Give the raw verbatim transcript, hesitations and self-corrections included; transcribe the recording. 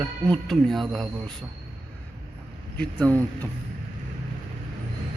Unuttum ya daha doğrusu. Cidden unuttum.